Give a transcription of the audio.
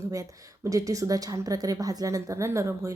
घेऊयात, म्हणजे तीसुद्धा छान प्रकारे भाजल्यानंतर ना नरम होईल.